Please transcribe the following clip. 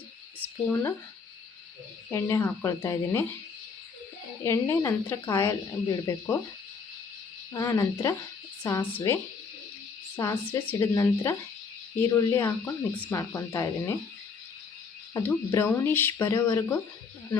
Spoon ಎಣ್ಣೆ ಹಾಕ್ಕೊಳ್ತಾ ಇದ್ದೀನಿ. ಎಣ್ಣೆ ನಂತರ ಕಾಯಲು ಬಿಡಬೇಕು. ಆ ನಂತರ ಸಾಸಿವೆ ಸಿಡಿದ ನಂತರ ಈರುಳ್ಳಿ ಹಾಕ್ಕೊಂಡು ಮಿಕ್ಸ್ ಮಾಡ್ಕೊತಾ ಇದ್ದೀನಿ. ಅದು ಬ್ರೌನಿಷ್ ಬರೋವರೆಗೂ.